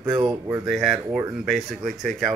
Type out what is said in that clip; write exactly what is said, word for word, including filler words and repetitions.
Build where they had Orton basically take out.